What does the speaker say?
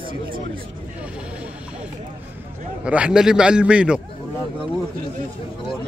راه حنا اللي معلمينه.